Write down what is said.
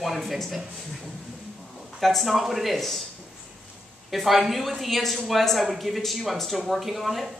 One and fixed it. That's not what it is. If I knew what the answer was, I would give it to you. I'm still working on it.